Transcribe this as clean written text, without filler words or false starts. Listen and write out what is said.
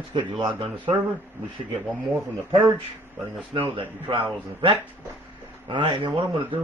It's good. You logged on the server. We should get one more from the purge, letting us know that your trial is in effect. Alright, and then what I'm going to do